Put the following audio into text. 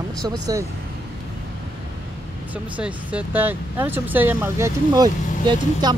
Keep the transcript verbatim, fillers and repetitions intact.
Mitsubishi Mitsubishi xê tê, Mitsubishi em giê chín mươi, G chín trăm.